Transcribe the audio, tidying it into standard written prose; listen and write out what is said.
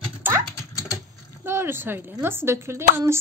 Bak. Doğru söyle. Nasıl döküldü? Yanlış.